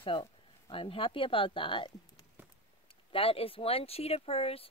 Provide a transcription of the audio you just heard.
So I'm happy about that. That is one cheetah purse.